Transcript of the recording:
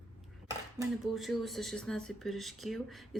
У мене вийшло 16 пиріжків. І